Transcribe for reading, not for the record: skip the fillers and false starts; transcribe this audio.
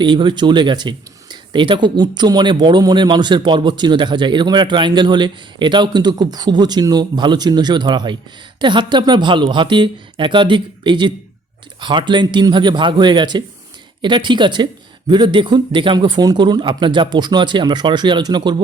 এইভাবে চলে গেছে। তো এটা খুব উচ্চ মনে, বড় মনের মানুষের পর্বত চিহ্ন দেখা যায়। এরকম একটা ট্রায়াঙ্গেল হলে এটাও কিন্তু খুব শুভ চিহ্ন, ভালো চিহ্ন হিসেবে ধরা হয়। তাই হাতটা আপনার ভালো, হাতে একাধিক এই যে হার্ট লাইন তিন ভাগে ভাগ হয়ে গেছে, এটা ঠিক আছে। ভিডিও দেখুন, দেখে আমাকে ফোন করুন, আপনার যা প্রশ্ন আছে আমরা সরাসরি আলোচনা করব।